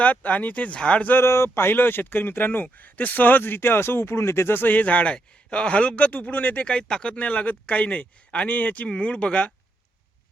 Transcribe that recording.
आणि ते झाड जर पाहिलं शेतकरी मित्रांनो, ते सहजरित्या असं उपडून येते. जसं हे झाड आहे, हलगत उपडून येते, काही ताकद नाही लागत, काही नाही. आणि ह्याची मूळ बघा.